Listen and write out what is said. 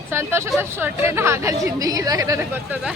ಸಂತೋಷದ ಸ್ವೆಟ್ರೇನು ಆಗಲ್ಲ ಜಿಂದಗಿದಾಗ, ನನಗೆ ಗೊತ್ತದ.